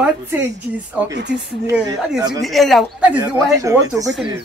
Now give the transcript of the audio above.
Advantages of eating snail. That is the area. That is why we want to go to the.